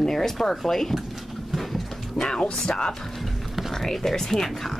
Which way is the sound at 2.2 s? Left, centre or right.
Left.